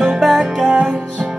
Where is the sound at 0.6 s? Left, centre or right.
Right.